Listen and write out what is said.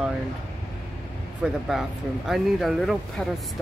For the bathroom. I need a little pedestal.